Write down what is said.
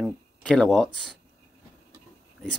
kilowatts. It's